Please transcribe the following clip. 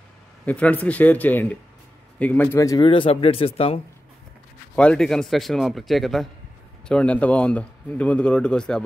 మీ ఫ్రెండ్స్కి షేర్ చేయండి. మీకు మంచి మంచి వీడియోస్ అప్డేట్స్ ఇస్తాము. క్వాలిటీ కన్స్ట్రక్షన్ మా ప్రత్యేకత. చూడండి ఎంత బాగుందో, ఇంటి ముందుకు రోడ్డుకు వస్తే.